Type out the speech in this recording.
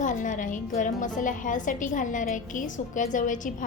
घालणार आहे. गरम मसाला ह्यासाठी घालणार आहे की सुक्या जवळ्याची.